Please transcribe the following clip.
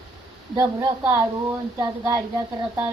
डबरं काढून त्यात गाडग्यात रताळ.